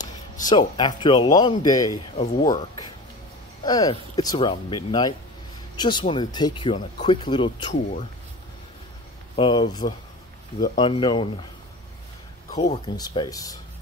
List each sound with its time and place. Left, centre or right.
0.5 s speech: centre
9.4 s speech: centre
12.4 s speech: left